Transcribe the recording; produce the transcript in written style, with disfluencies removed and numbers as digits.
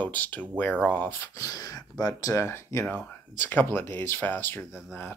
To wear off. But, you know, it's a couple of days faster than that.